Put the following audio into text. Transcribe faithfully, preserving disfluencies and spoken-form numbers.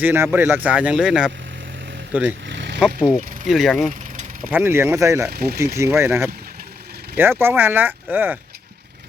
ซื้อนะครับไม่ได้รักษาอย่างเลยนะครับ ตัวนี้เขาปลูกอีเหลียงเอาพันธุ์อีเหลียงมาใส่ละปลูกทิ้งๆไว้นะครับ เดี๋ยวกองไว้หันละเออ